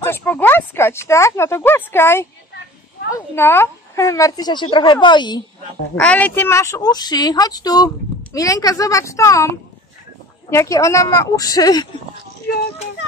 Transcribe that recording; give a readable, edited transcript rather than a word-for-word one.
Chcesz pogłaskać, tak? No to głaskaj. No, Marcysia się trochę boi. Ale ty masz uszy, chodź tu. Milenka, zobacz tą. Jakie ona ma uszy.